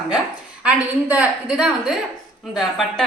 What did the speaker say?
And இதுதான் வந்து இந்த பட்டை.